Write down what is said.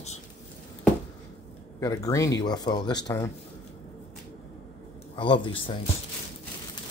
Got a green UFO this time. I love these things.